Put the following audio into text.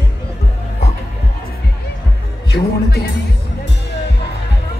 Okay. You wanna dance?